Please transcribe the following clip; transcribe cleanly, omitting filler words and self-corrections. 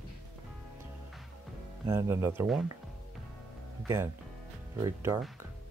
And another one. Again, very dark.